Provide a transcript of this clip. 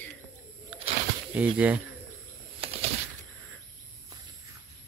এই যে।